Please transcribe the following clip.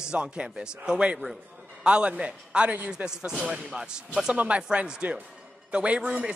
On campus, the weight room. I'll admit, I don't use this facility much, but some of my friends do. The weight room is